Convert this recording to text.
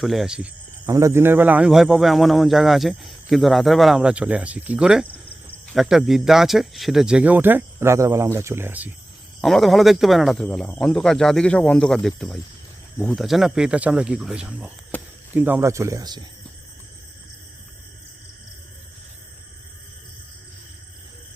চলে আসি। আমরা দিনের বেলা আমি ভয় পাবো এমন এমন জায়গা আছে, কিন্তু রাতের বেলা আমরা চলে আসি। কি করে? একটা বিদ্যা আছে, সেটা জেগে ওঠে, রাতের বেলা আমরা চলে আসি। আমরা তো ভালো দেখতে পাই না রাতের বেলা, অন্ধকার, যা দিকে সব অন্ধকার দেখতে পাই। ভূত আছে না প্রেত আছে আমরা কী করে জানবো, কিন্তু আমরা চলে আসি।